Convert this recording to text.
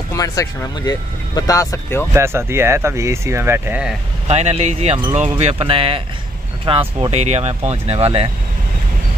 Comment section में मुझे बता सकते हो। पैसा दिया है तभी एसी में बैठे हैं। फाइनली जी हम लोग भी अपने ट्रांसपोर्ट एरिया में पहुंचने वाले हैं।